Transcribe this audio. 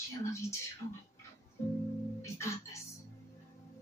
I love you too. We've got this.